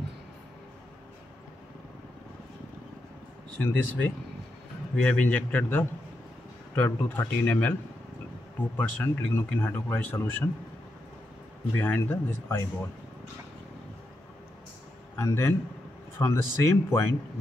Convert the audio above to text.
So in this way we have injected the 12 to 13 ml 2% lignocaine hydrochloride solution behind this eyeball, and then from the same point.